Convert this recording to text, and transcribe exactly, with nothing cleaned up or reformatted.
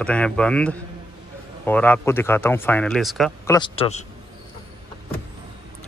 करते हैं बंद और आपको दिखाता हूँ फाइनली इसका क्लस्टर।